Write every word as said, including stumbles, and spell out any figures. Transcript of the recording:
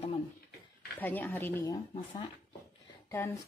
Teman. Banyak hari ini ya masak. Dan